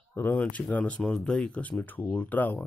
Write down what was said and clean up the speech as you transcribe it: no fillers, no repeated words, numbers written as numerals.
رٲنۍ چھِ گَنَس منٛز دۄیہِ قٕسمہِ ٹھوٗل ترٛاوان۔